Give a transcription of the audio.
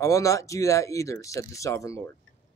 I will not do that either, said the Sovereign Lord.